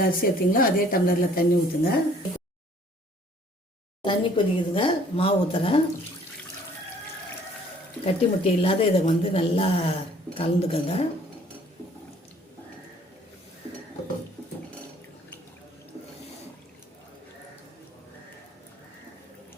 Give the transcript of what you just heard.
அரிசி எடுத்தீங்களோ அதே டம்ளரில் தண்ணி ஊற்றுங்க. தண்ணி கொதிக்குதுங்க. மாவு ஊற்றுறேன். கட்டி முட்டி இல்லாத இதை வந்து நல்லா கலந்துக்கோங்க.